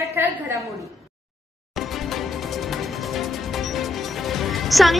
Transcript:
ठळक घडामोडी. सांगली.